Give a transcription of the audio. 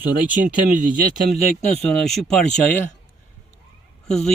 Sonra içini temizleyeceğiz. Temizledikten sonra şu parçayı hızlı.